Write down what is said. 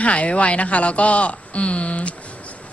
หายไวๆนะคะ แล้วก็